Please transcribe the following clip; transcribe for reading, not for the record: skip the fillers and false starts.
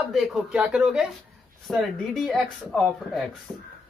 अब देखो क्या करोगे sir, ddx of x।